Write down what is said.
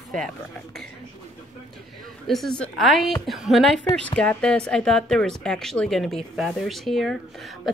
Fabric. When I first got this, I thought there was actually going to be feathers here, but